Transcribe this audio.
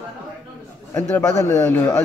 عندنا بعدها.